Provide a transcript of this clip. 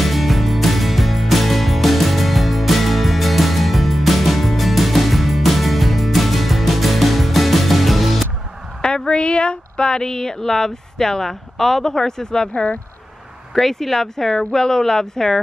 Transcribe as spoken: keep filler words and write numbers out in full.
Everybody loves Stella. All the horses love her. Gracie loves her. Willow loves her.